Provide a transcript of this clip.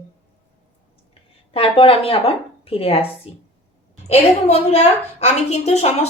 তারপর আমি আবার ফিরে আসছি। এই দেখুন বন্ধুরা, আমি কিন্তু সমস্ত